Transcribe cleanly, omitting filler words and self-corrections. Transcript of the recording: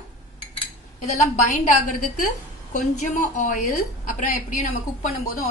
இதெல்லாம் பைண்ட் ஆகுறதுக்கு கொஞ்சமா ஆயில், அப்புறம் எப்படியும் நம்ம குக் பண்ணும்போது.